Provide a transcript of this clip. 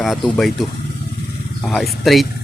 2x2. Straight.